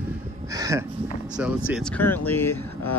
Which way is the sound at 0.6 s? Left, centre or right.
Centre.